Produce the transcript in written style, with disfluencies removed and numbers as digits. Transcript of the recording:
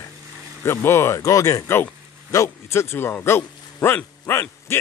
Good boy. Go again. Go. Go. You took too long. Go. Run. Run. Get.